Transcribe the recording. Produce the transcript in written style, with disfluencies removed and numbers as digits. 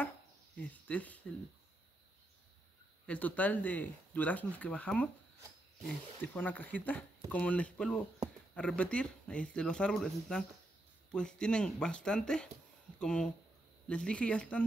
Este es el total de duraznos que bajamos. Este fue una cajita. Como les vuelvo a repetir, los árboles están, pues tienen bastante. Como les dije, ya están.